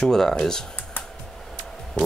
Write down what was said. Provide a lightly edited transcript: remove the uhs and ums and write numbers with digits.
Sure what that is.